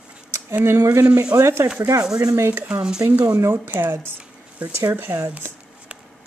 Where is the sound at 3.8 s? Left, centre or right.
Right.